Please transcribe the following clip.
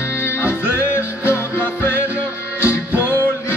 Αδέσποτα θέλω στην πόλη.